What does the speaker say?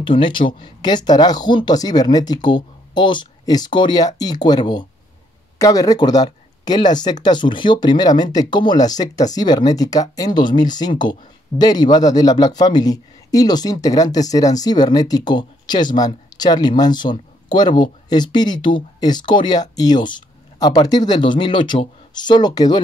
Un hecho que estará junto a Cibernético, Oz, Escoria y Cuervo. Cabe recordar que la secta surgió primeramente como la secta cibernética en 2005, derivada de la Black Family, y los integrantes eran Cibernético, Chessman, Charlie Manson, Cuervo, Espíritu, Escoria y Oz. A partir del 2008, solo quedó el